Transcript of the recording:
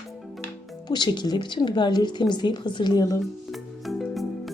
Bu şekilde bütün biberleri temizleyip hazırlayalım.